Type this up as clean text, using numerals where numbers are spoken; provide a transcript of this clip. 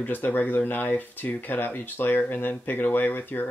Just a regular knife to cut out each layer and then pick it away with your